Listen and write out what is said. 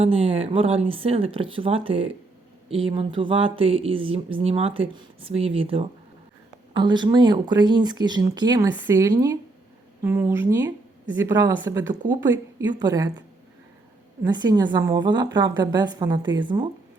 Мене моральні сили працювати і монтувати, і знімати свої відео. Але ж ми, українські жінки, ми сильні, мужні, зібрала себе докупи і вперед. Насіння замовила, правда, без фанатизму.